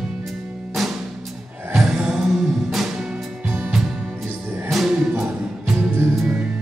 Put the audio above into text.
Hello, is there anybody in there?